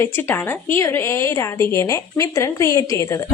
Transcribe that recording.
വെച്ചിട്ടാണ് ഈ ഒരു AI രാധികനെ മിത്രൻ ക്രിയേറ്റ് ചെയ്തത്.